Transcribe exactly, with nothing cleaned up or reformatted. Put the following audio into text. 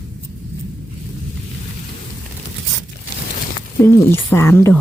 อยู่นี่อีกสามดอก